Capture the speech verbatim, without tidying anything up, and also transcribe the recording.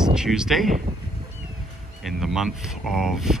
Tuesday in the month of